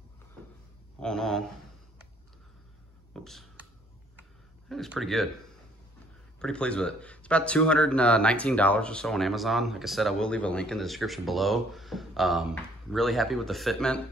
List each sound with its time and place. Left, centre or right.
1.0 s speech: centre
3.1 s a sound: centre
4.6 s speech: centre
6.4 s speech: centre